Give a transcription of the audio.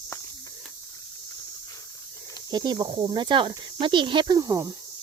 เห็ดนี่บ่ขมนะเจ้า มาตี้เห็ดผึ้งหอม